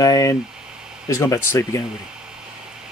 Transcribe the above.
And it's gone back to sleep again already.